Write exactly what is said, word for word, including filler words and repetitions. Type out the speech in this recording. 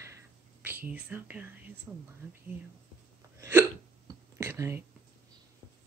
Peace out, guys. I love you. Good night.